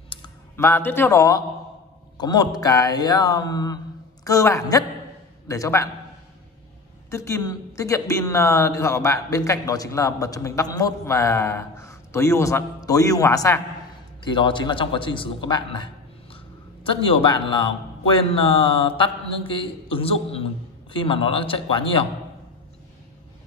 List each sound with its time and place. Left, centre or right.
0.1 s a woman's voice: centre
7.1 s a woman's voice: centre